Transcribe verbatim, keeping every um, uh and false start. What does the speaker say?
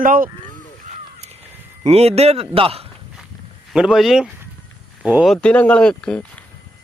ഉണ്ടാവും. ഇനി ഇത് ഇതാ ഇങ്ങോട്ട് പോയി പോത്തിനങ്ങൾക്ക്.